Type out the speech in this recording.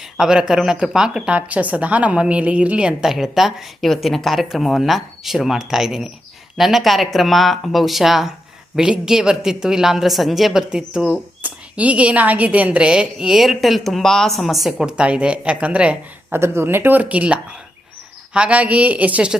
ಅವರ ಕರುಣ ಕೃಪಾ ಕಟಾಕ್ಷ ಸದಾ ನಮ್ಮ ಮೇಲೆ ಇರಲಿ ಅಂತ ಹೇಳ್ತಾ ಇವತ್ತಿನ ಕಾರ್ಯಕ್ರಮವನ್ನು ಶುರು ಮಾಡ್ತಾ ಇದ್ದೀನಿ. ನನ್ನ ಕಾರ್ಯಕ್ರಮ ಬಹುಶಃ ಬೆಳಿಗ್ಗೆ ಬರ್ತಿತ್ತು, ಇಲ್ಲಾಂದರೆ ಸಂಜೆ ಬರ್ತಿತ್ತು. ಈಗೇನಾಗಿದೆ ಅಂದರೆ ಏರ್ಟೆಲ್ ತುಂಬ ಸಮಸ್ಯೆ ಕೊಡ್ತಾ ಇದೆ. ಯಾಕಂದರೆ ಅದರದ್ದು ನೆಟ್ವರ್ಕ್ ಇಲ್ಲ. ಹಾಗಾಗಿ ಎಷ್ಟೆಷ್ಟು.